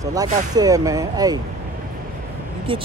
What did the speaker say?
So like I said, man, hey, you get